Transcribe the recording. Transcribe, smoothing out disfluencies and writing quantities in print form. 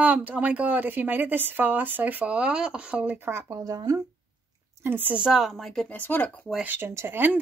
Oh my God, if you made it this far so far, holy crap, well done. And Cesar, my goodness, what a question to end.